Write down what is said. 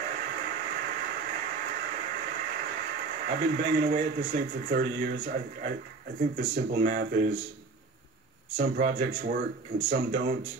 I've been banging away at this thing for 30 years. I think the simple math is some projects work and some don't.